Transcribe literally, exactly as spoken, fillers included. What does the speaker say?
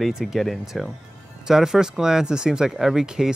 To get into. So at a first glance, it seems like every case